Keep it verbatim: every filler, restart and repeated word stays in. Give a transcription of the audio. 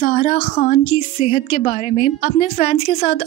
सारा खान की सेहत के बारे में अपने फैंस के साथ।